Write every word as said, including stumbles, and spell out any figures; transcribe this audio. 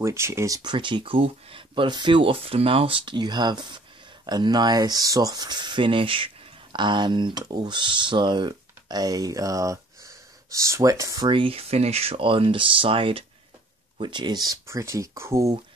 which is pretty cool. But the feel of the mouse, you have a nice soft finish and also a uh, sweat-free finish on the side, which is pretty cool.